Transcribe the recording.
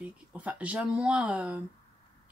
Enfin, j'aime moins.